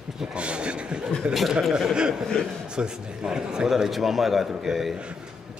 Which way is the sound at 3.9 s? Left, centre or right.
Centre.